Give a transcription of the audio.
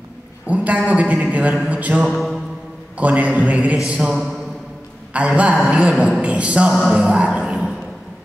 Un tango que tiene que ver mucho con el regreso al barrio, los que son de barrio.